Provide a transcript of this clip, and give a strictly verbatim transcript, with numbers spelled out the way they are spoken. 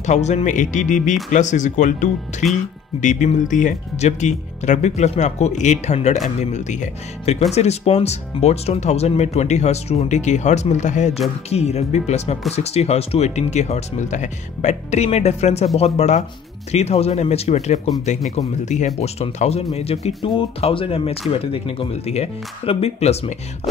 Thousand में eighty D B plus is equal to three D B मिलती है, जबकि रग्बी प्लस में आपको eight hundred M B मिलती है। Frequency response boat stone thousand में twenty hertz to twenty K hertz मिलता है, जबकि रग्बी प्लस में आपको sixty hertz to eighteen K hertz मिलता है। बैटरी में डिफरेंस है बहुत बड़ा, three thousand M H की बैटरी आपको देखने को मिलती है boat stone thousand में, जबकि two thousand M H की बैटरी देखने को मिलती है रग्बी प्लस में।